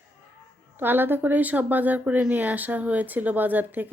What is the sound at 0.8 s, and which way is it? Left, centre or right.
Speech, right.